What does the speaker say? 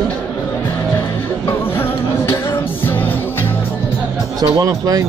So while I'm playing